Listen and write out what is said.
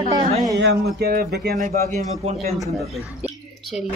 नहीं, हम कह रहे बिके नहीं बाकी, हमें कौन टेंशन देते। चलिए।